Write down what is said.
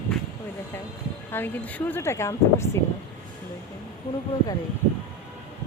ওই দেখেন, আমি কিন্তু সূর্যটাকে আনতে পারছি না, দেখেন কোনো প্রকারে।